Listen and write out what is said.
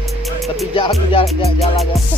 Tapi aku jalannya.